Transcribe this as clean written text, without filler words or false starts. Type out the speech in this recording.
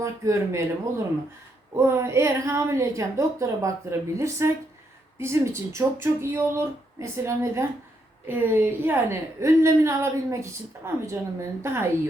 Görmeyelim, olur mu? Eğer hamileyken doktora baktırabilirsek bizim için çok çok iyi olur. Mesela neden? Yani önlemini alabilmek için, tamam mı canım benim, daha iyi.